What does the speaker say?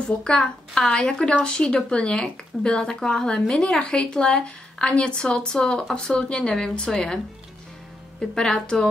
Voka. A jako další doplněk byla takováhle mini rachejtle a něco, co absolutně nevím, co je. Vypadá to